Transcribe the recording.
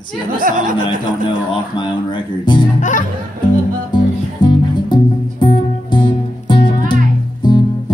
It's the other song that I don't know off my own record.